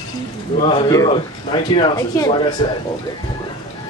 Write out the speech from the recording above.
Wow, 19 ounces, just like I said.